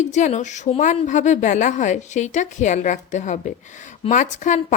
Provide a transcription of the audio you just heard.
যেন সমানভাবে বেলা হয় সেইটা খেয়াল রাখতে হবে। মাঝখান।